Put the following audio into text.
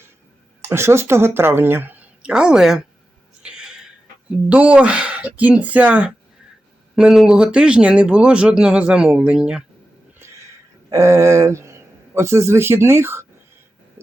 6 травня. Але до кінця минулого тижня не було жодного замовлення. Оце з вихідних.